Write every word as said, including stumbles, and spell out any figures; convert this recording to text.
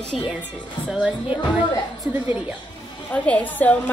She answered it. So let's get on to the video. Okay, so my